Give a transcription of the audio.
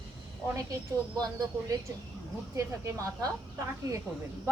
অনেকে চোখ বন্ধ করলে চোখ ঘুরতে থাকে মাথা, তাকিয়ে করবেন।